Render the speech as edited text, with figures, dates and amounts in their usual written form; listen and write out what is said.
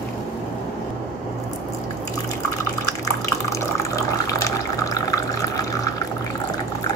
(no speech)